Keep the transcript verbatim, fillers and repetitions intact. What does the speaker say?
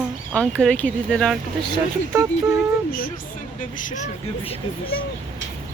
Ankara kedileri arkadaşlar, çok tatlı. Üşürsün, göbüş üşür, göbüş göbüş.